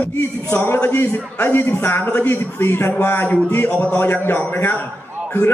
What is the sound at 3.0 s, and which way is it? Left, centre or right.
A man's voice, left.